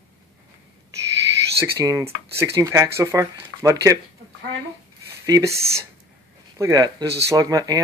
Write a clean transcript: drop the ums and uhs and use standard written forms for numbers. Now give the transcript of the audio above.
16 packs so far. Mudkip. Primal. Phoebus. Look at that. There's a Slugma